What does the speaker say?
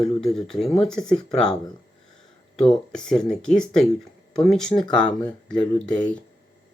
Люди дотримуються цих правил, то сірники стають помічниками для людей.